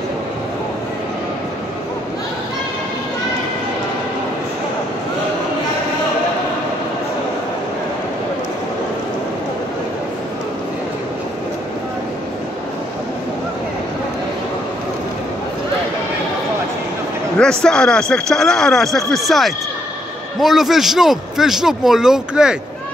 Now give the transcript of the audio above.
Ressaq rasek, ċaqlaq rasek fis-sajt. Morlu fil-ġnub, fil-ġnub morlu, Klej.